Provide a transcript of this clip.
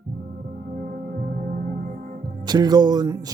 즐거운.